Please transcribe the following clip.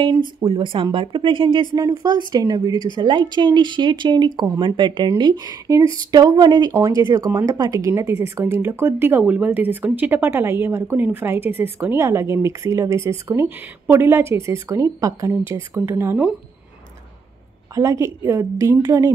Friends, ఉల్వ sambar preparation చేస్తున్నాను. First time నా video చూస్తే లైక్ చేయండి, షేర్ చేయండి, కామెంట్ పెట్టండి. నేను స్టవ్ అనేది ఆన్ చేసి ఒక మందపాటి గిన్నె తీసేసుకొని దీంట్లో కొద్దిగా ఉలువలు తీసేసుకొని చిటపటాలు అయ్యే వరకు నేను ఫ్రై చేసేసుకొని అలాగే మిక్సీలో వేసేసుకొని పొడిలా చేసేసుకొని పక్కన ఉంచేసుకుంటున్నాను. అలాగే దీంట్లోనే